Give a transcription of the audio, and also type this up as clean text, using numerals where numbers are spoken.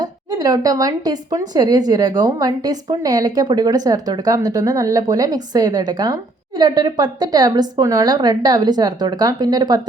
ഇതിലോട്ട് 1 ടീസ്പൂൺ ചെറിയ ജീരകവും 1 ടീസ്പൂൺ ഏലക്ക പൊടി കൂടെ ചേർത്ത് കൊടുക്കാം. എന്നിട്ടൊന്ന് നല്ലപോലെ മിക്സ് ചെയ്തെടുക്കാം. ഇതിലോട്ടൊരു 10 ടേബിൾ സ്പൂണോളം റെഡ് ആവിൽ ചേർത്ത് കൊടുക്കാം. പിന്നെ ഒരു 10